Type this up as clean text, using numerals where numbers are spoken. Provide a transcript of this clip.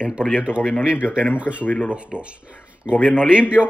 El proyecto Gobierno Limpio. Tenemos que subirlo los dos. Gobierno Limpio.